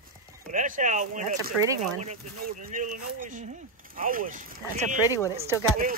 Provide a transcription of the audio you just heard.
Well, that's how I went up That's a pretty one. I went up to northern Illinois. I was That's a pretty one. It's still got the